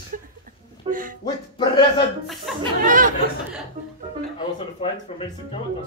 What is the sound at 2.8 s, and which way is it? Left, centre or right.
Chatter, right.